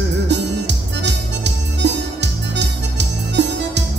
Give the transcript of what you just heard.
(no speech)